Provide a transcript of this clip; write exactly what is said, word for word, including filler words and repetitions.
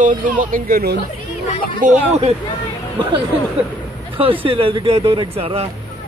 Lumaking ganun. Takbo ko eh. Bakit? Tapos sila bigla daw nagsara.